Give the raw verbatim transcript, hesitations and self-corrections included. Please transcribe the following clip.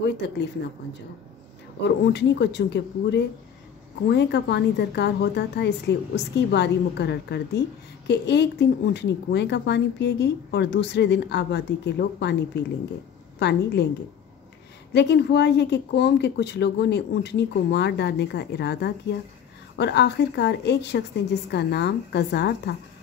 कोई तकलीफ़ ना पहुंचाओ। और ऊँटनी को चूँकि पूरे कुएं का पानी दरकार होता था, इसलिए उसकी बारी मुकर्रर कर दी कि एक दिन ऊँटनी कुएं का पानी पिएगी और दूसरे दिन आबादी के लोग पानी पी लेंगे पानी लेंगे। लेकिन हुआ यह कि कौम के कुछ लोगों ने ऊँटनी को मार डालने का इरादा किया और आखिरकार एक शख्स ने, जिसका नाम कज़ार था।